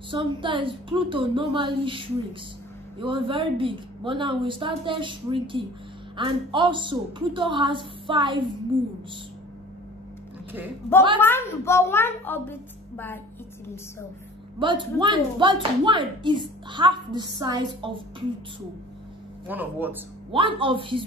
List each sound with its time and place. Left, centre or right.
0.1 s speech: centre
11.1 s a child's voice: centre
14.6 s speech: centre
19.4 s speech: centre
20.2 s speech: centre